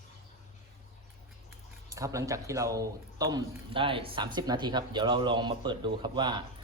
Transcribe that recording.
ครับหลังจากที่เราต้มได้ 30 นาทีครับ เดี๋ยวเราลองมาเปิดดูครับว่า